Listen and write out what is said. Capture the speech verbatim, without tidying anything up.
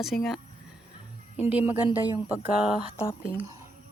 Kasi nga, hindi maganda yung pagka-topping.